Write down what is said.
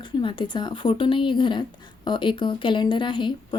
Lakshmi मातेचा photo नाही आहे घरात, एक कॅलेंडर आहे. पण.